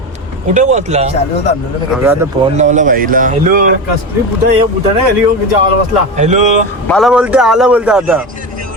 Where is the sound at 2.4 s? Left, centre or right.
Right.